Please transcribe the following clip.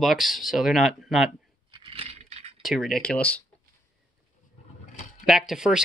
Bucks, so they're not too ridiculous. Back to first